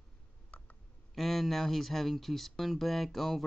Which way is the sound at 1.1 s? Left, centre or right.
Centre.